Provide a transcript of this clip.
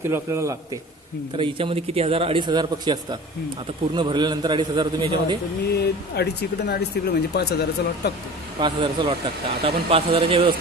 Kilo आपल्याला लागते. तर याच्यामध्ये किती हजार, 2500 पक्षी असतात. आता पूर्ण भरल्यानंतर 2500 तुम्ही याच्यामध्ये तर मी अडीच इकडं आणि अडीच तिकडं म्हणजे 5000चा लॉट टाकतो. 5000चा लॉट टाकता. आता आपण 5000च्या व्यवस्था.